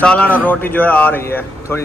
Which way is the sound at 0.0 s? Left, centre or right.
Centre.